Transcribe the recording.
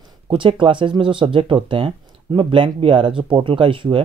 कुछ एक क्लासेज में जो सब्जेक्ट होते हैं उनमें ब्लैंक भी आ रहा है, जो पोर्टल का इशू है।